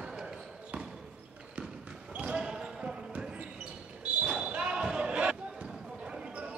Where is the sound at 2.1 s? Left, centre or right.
Right.